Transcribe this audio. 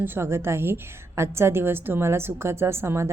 स्वागत आहे. आजचा दिवस तुम्हाला सुखाचा, समाधान.